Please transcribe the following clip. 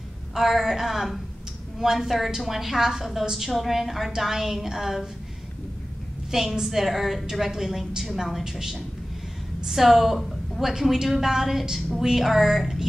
Our 1/3 to 1/2 of those children are dying of things that are directly linked to malnutrition. So what can we do about it? We are